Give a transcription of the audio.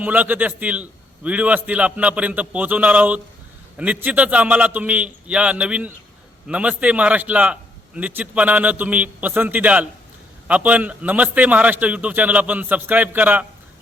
मुलाखती असतील, व्हिडिओ असतील, आपणापर्यंत पोहोचवणार आहोत. निश्चितच आम्हाला तुम्ही या नवीन नमस्ते महाराष्ट्राला निश्चितपणानं तुम्ही पसंती द्याल. आपण नमस्ते महाराष्ट्र यूट्यूब चॅनल आपण सबस्क्राईब करा.